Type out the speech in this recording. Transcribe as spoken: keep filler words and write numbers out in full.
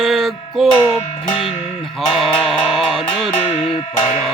꽃핀 하늘을 바라.